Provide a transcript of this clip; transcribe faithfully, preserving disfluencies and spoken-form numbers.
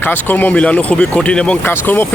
কাজকর্ম মিলানো খুবই কঠিন এবং কাজকর্ম।